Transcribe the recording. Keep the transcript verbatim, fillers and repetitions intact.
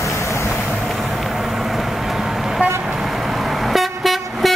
(no speech)